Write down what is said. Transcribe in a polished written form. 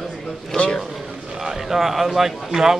this year? I like, you know, I